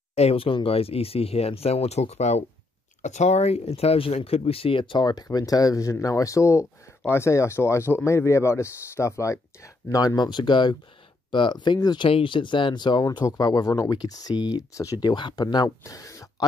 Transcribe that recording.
Hey, what's going on, guys? EC here, and today I want to talk about Atari Intellivision, and could we see Atari pick up Intellivision? Now, I made a video about this stuff like 9 months ago, but things have changed since then, so I want to talk about whether or not we could see such a deal happen. Now, I